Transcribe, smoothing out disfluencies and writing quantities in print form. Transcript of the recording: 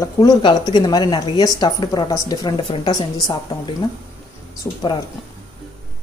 குளிர் காலத்துக்கு இந்த மாதிரி நிறைய ஸ்டஃப்டு பரோட்டாஸ் டிஃப்ரெண்ட் டிஃப்ரெண்ட்டாக செஞ்சு சாப்பிட்டோம் அப்படின்னா சூப்பராக இருக்கும்.